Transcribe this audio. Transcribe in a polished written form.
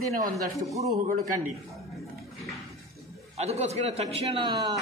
ಒಂದಷ್ಟು ಕುರುಹುಗಳು ಕಂಡಿತು. ಅದಕ್ಕೋಸ್ಕರ ತಕ್ಷಣ.